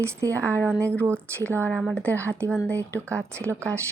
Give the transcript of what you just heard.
আর অনেক রোদ ছিল, আর আমাদের হাতিবান্ধায় একটু কাজ ছিল, কাজ।